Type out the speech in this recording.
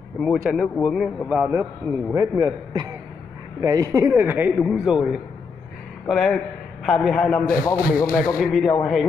Mua chai nước uống vào lớp ngủ hết mượt. Gáy là gáy đúng rồi. Có lẽ 22 năm dạy võ của mình hôm nay có cái video hay.